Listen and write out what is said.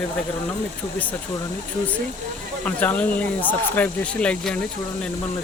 దగ్గర ఉన్నాం. మీకు చూపిస్తా చూడండి. చూసి మన ఛానల్ని సబ్స్క్రైబ్ చేసి లైక్ చేయండి. చూడండి ఎన్ని బండ్లు.